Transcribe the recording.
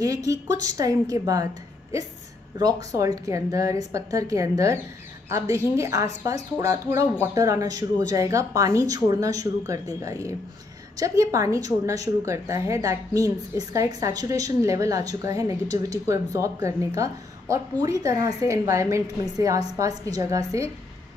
ये कि कुछ टाइम के बाद इस रॉक सॉल्ट के अंदर, इस पत्थर के अंदर आप देखेंगे आसपास थोड़ा थोड़ा वाटर आना शुरू हो जाएगा, पानी छोड़ना शुरू कर देगा ये। जब ये पानी छोड़ना शुरू करता है that means इसका एक सैचुरेशन लेवल आ चुका है नेगेटिविटी को एब्जॉर्ब करने का, और पूरी तरह से एनवायरनमेंट में से, आसपास की जगह से।